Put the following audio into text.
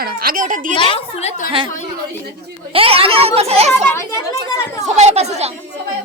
আগে ওটা দিয়ে দে। হ্যাঁ, এই আগে ওই পাশে, সবাই পাশে যাও।